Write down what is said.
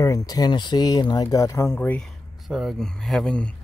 Here in Tennessee, and I got hungry, so I'm having